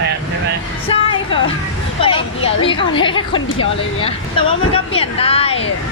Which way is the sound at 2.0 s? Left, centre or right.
Centre.